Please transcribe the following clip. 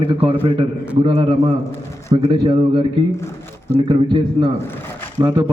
Corporator Gurala Rama Venkatesh Yadav గారికి, ఇక్కడ విచ్చేసిన నాతో.